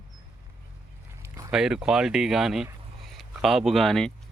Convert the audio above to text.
పైరు క్వాలిటీ కానీ కాపు కానీ.